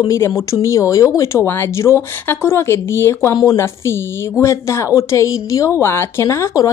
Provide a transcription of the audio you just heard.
Gĩtũmire mũtumia ũyũ gwĩtwo Wanjirũ akorwo agĩthiĩ kwa mũnabii gwetha ũteithio wake na agakorwo.